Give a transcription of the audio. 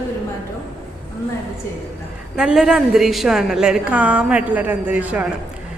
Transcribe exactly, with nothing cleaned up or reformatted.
പെരുമാറ്റവും നന്നായിട്ട് ചെയ്തിട്ടാ. നല്ലൊരു അന്തരീക്ഷമാണല്ലേ, ഒരു കാമായിട്ടുള്ളൊരു അന്തരീക്ഷമാണ്.